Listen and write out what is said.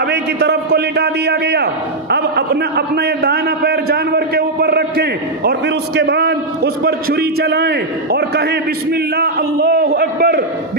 की तरफ को लिटा दिया गया। अब अपना अपना ये दाहिना पैर जानवर के ऊपर रखें और फिर उसके बाद उस पर छुरी चलाएं और कहें बिस्मिल्लाह अल्लाहु अकबर।